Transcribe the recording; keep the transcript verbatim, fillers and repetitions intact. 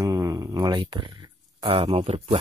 Mulai ber, uh, mau berbuah.